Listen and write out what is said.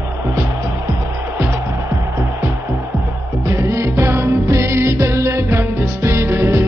Nei campi delle grandi sfide.